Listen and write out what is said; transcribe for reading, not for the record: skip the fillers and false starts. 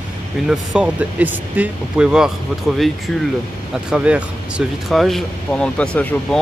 Une Ford ST, vous pouvez voir votre véhicule à travers ce vitrage pendant le passage au banc.